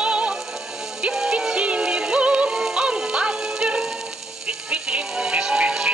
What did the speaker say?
Без пяти минут он мастер. Без пяти. Без пяти.